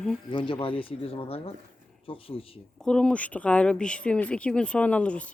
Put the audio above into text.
Yonca balyesi yediği zaman hayvan çok su içiyor. Kurumuştu galiba biçtiğimiz 2 gün sonra alırız.